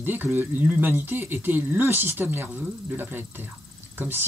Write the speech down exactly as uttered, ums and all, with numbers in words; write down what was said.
Que l'humanité était le système nerveux de la planète Terre. Comme si